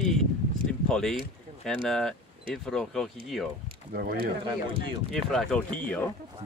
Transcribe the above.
Στην πόλη ένα υδραγωγείο. Υδραγωγείο. Υδραγωγείο.